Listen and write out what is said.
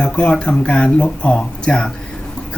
แล้วก็ทำการลบออกจาก